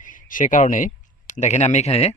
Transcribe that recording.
সে কারণেই দেখেন আমি এখানে।